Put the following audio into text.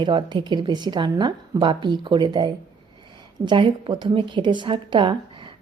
অর্ধেকের বেশি রান্না বাপি করে দেয়। যাই হোক, প্রথমে খেটে শাকটা।